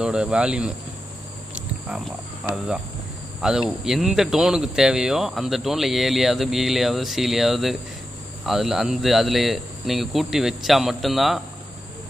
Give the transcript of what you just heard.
அதோட வால்யூமு. ஆமாம், அதுதான். அது எந்த டோனுக்கு தேவையோ அந்த டோனில் ஏலியாவது பிலேயாவது சிலேயாவது அதில் நீங்கள் கூட்டி வச்சா மட்டும்தான்.